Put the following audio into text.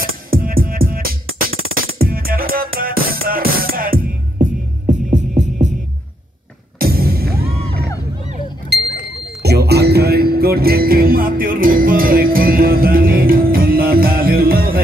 यो आँखैको टेकमा त्यो रूपैको मदानी घुम्न थाल्यो।